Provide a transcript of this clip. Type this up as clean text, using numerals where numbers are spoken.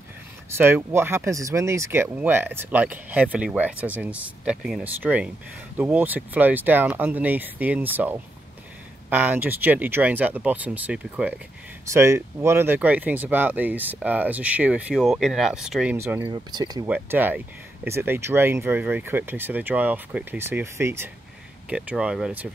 So what happens is when these get wet, like heavily wet, as in stepping in a stream, the water flows down underneath the insole and just gently drains out the bottom super quick. So one of the great things about these as a shoe, if you're in and out of streams on a particularly wet day, is that they drain very, very quickly, so they dry off quickly, so your feet get dry relatively.